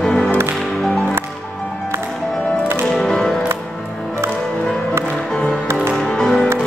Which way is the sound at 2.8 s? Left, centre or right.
Centre.